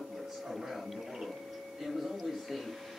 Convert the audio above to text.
Around the world. There was always the